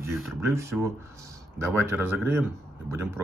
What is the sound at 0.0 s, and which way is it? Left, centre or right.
Speech, centre.